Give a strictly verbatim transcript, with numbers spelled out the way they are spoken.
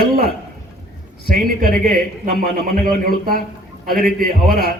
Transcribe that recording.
ಎಲ್ಲ ಸೈನಿಕರಿಗೆ ನಮ್ಮ ನಮನಗಳನ್ನು ಹೇಳುತ್ತಾ, ಅದೇ ರೀತಿ ಅವರ.